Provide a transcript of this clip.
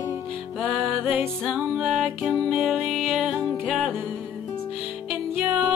But they sound like a million colors in your.